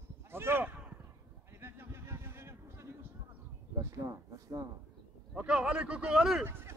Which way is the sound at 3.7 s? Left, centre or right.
Right.